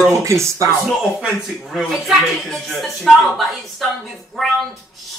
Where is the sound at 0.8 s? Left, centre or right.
Centre.